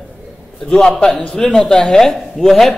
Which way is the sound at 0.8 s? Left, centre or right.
Centre.